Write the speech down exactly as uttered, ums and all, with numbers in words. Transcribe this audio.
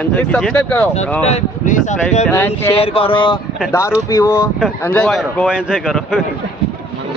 Subscribe करो। Please subscribe and share करो, दारू पीवो, एंजॉय करो। गोवा एंजॉय करो।